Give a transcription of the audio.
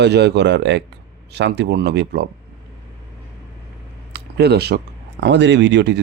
জয় করার এক শান্তিপূর্ণ বিপ্লব। প্রিয় দর্শক, আমাদের এই ভিডিওটি।